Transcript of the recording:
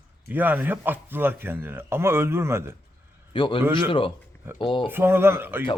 Yani hep attılar kendini ama öldürmedi. Yok, ölmüştür o. O Sonradan.